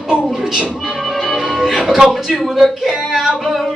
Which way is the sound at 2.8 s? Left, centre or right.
Centre.